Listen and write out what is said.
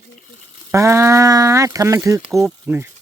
ป๊าด คันมันถืกกุบนี่